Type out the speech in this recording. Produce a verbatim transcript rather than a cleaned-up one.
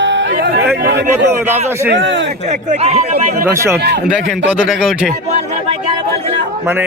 এই গরু কত? রাজা সিং। দর্শক দেখেন কত টাকা ওঠে, মানে।